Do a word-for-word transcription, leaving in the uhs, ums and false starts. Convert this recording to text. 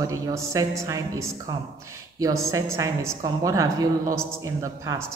Your set time is come. Your set time is come. What have you lost in the past?